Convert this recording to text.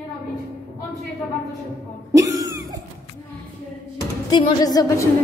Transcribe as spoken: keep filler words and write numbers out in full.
Robić. On przyjeżdża bardzo szybko. Ty może zobaczymy.